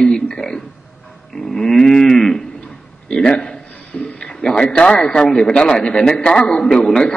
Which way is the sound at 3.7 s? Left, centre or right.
Left.